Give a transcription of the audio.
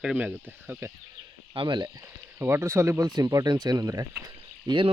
ಕಡಿಮೆ ಆಗುತ್ತೆ. ಓಕೆ, ಆಮೇಲೆ ವಾಟರ್ ಸಾಲ್ಯುಬಲ್ಸ್ ಇಂಪಾರ್ಟೆನ್ಸ್ ಏನಂದರೆ ಏನು?